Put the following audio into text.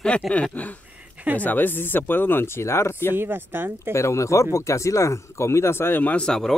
Pues a veces sí se puede uno enchilar, tía. Sí, bastante. Pero mejor porque así la comida sabe más sabrosa.